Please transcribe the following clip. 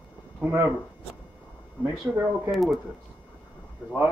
whomever. Make sure they're okay with this. There's a lot